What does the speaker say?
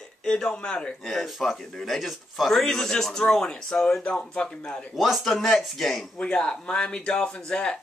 It don't matter. Yeah, fuck it, dude. They just fucking Brees is just throwing it, so it don't fucking matter. What's the next game? We got Miami Dolphins at